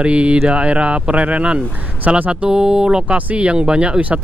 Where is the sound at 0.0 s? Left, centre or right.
Right.